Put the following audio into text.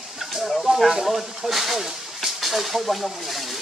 គាត់គីឡូខូចខូចខូចរបស់ខ្ញុំហ្នឹង។